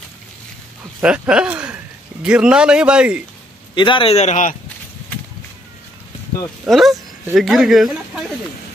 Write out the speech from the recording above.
गिरना नहीं भाई। इधर इधर, हाँ। अरे ये गिर गए।